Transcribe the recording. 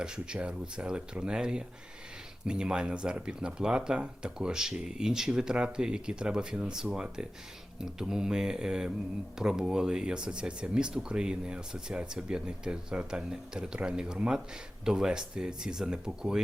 Першу чергу це електроенергія, мінімальна заробітна плата, також і інші витрати, які треба фінансувати. Тому ми пробували і Асоціація міст України, і Асоціація об'єднаних територіальних громад довести ці занепокоєння.